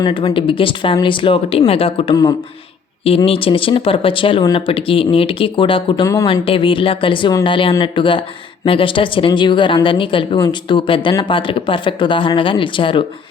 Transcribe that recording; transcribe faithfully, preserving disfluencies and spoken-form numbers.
ఉన్నటువంటి బిగ్గెస్ట్ ఫ్యామిలీస్లో ఒకటి మెగా కుటుంబం. ఎన్ని చిన్న చిన్న పొరపచ్చాలు ఉన్నప్పటికీ నేటికీ కూడా కుటుంబం అంటే వీరిలా కలిసి ఉండాలి అన్నట్టుగా మెగాస్టార్ చిరంజీవి గారు అందరినీ కలిపి ఉంచుతూ పెద్దన్న పాత్రకి పర్ఫెక్ట్ ఉదాహరణగా నిలిచారు.